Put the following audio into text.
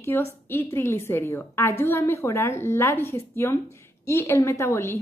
Y triglicéridos. Ayuda a mejorar la digestión y el metabolismo.